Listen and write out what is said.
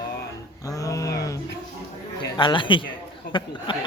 อะไร